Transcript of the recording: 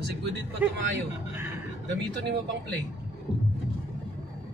Sig pwede pa tumayo. Gamiton nimo pang play.